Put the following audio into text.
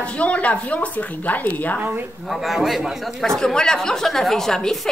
L'avion, on s'est régalé, hein. Ah oui. Ah bah ouais, bah ça, c'est Parce que moi, l'avion, j'en avais jamais fait.